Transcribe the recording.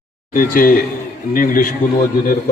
New English school व junior.